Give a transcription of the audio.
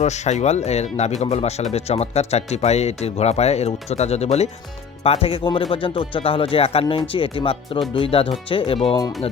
সাইওয়াল। এর নাভি কম্বল মাশাআল্লাহ বেশ চমৎকার, চারটি পায়ে এটির ঘোড়া পায়ে। এর উচ্চতা যদি বলি, পা থেকে কোমরে পর্যন্ত উচ্চতা হলো যে 51 ইঞ্চি। এটি মাত্র 2 দাঁত হচ্ছে এবং